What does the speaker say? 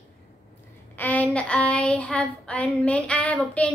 And I have obtained.